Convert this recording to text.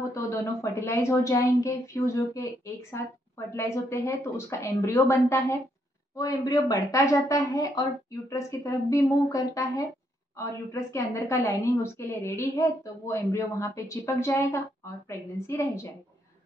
वो तो दोनों फर्टिलाइज हो जाएंगे, फ्यूज होके एक साथ फर्टिलाइज होते हैं तो उसका एम्ब्रियो बनता है। वो एम्ब्रियो बढ़ता जाता है और यूट्रस की तरफ भी मूव करता है और यूट्रस के अंदर का लाइनिंग उसके लिए रेडी है, तो वो एम्ब्रियो वहाँ पे चिपक जाएगा और प्रेगनेंसी रह जाएगी।